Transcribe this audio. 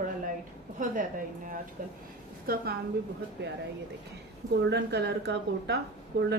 थोड़ा लाइट, बहुत ज़्यादा इन है आजकल। इसका काम भी बहुत प्यारा है। ये देखें, गोल्डन कलर का गोटा, गोल्डन।